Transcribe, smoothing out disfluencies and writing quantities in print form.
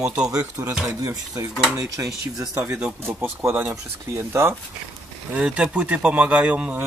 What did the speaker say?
Młotowych, które znajdują się tutaj w dolnej części w zestawie do poskładania przez klienta. Te płyty pomagają.